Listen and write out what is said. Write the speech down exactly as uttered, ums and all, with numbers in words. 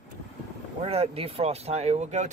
Where that defrost time, it will go.